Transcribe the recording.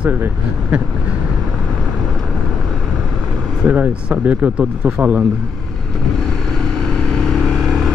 Você ver. Você vai saber o que eu tô falando.